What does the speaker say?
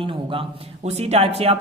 होगा। उसी टाइप से आप।